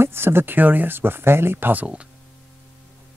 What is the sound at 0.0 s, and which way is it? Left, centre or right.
Speech, right.